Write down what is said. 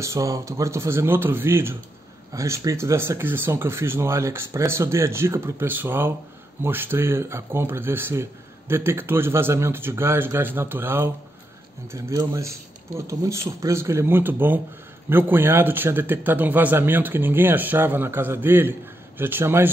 Pessoal, agora estou fazendo outro vídeo a respeito dessa aquisição que eu fiz no AliExpress. Eu dei a dica para o pessoal, mostrei a compra desse detector de vazamento de gás, gás natural, entendeu? Mas, pô, estou muito surpreso que ele é muito bom. Meu cunhado tinha detectado um vazamento que ninguém achava na casa dele, já tinha mais